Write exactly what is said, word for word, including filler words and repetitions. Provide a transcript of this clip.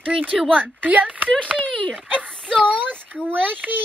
Three, two, one. We have sushi! It's so squishy.